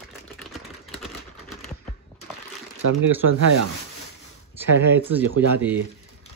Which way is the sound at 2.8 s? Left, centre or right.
Right.